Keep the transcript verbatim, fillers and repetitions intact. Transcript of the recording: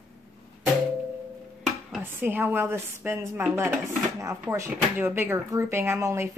Let's see how well this spins my lettuce. Now, of course, you can do a bigger grouping. I'm only